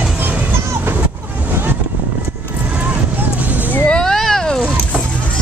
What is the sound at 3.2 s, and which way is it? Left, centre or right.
Music, right.